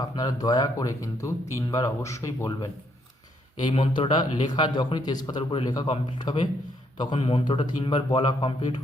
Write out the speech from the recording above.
আপনারা দয়া করে কিন্তু তিনবার অবশ্যই বলবেন। এই মন্ত্রটা লেখা যখনই তেজপাতার উপরে লেখা কমপ্লিট হবে, তখন মন্ত্রটা তিনবার বলা কমপ্লিট।